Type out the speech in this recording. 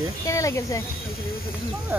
কেনে লাগিল চাই?